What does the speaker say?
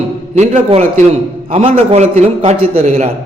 நின்ற கோலத்திலும் அமர்ந்த கோலத்திலும் காட்சி தருகிறார்.